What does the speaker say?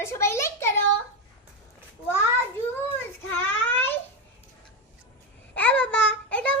সবাই লাইক করো। Wow, juice খাই। এ বাবা, এটা।